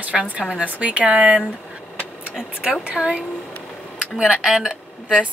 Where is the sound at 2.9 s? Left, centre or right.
Right.